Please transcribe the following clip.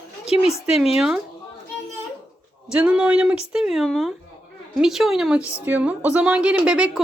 Kim istemiyor? Canın oynamak istemiyor mu? Miki oynamak istiyor mu? O zaman gelin bebek.